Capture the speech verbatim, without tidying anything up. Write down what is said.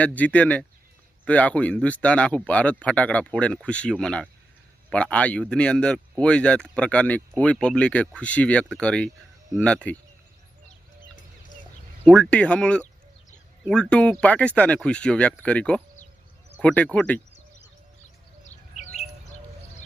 જીતે ને તો એ આખું હિન્દુસ્તાન, આખું ભારત ફટાકડા ફોડે ને ખુશીઓ મનાવે. પણ આ યુદ્ધની અંદર કોઈ જાત પ્રકારની કોઈ પબ્લિકે ખુશી વ્યક્ત કરી નથી. ઉલટી હમ ઉલટું પાકિસ્તાને ખુશીઓ વ્યક્ત કરી કો, ખોટે ખોટી.